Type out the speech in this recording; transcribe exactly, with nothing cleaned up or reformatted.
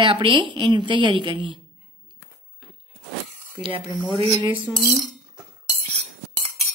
આપણે એની તૈયારી કરીએ. પેલા આપણે મોરૈયો લેશું.